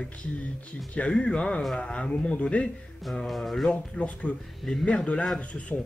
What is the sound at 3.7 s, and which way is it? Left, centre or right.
Speech, left.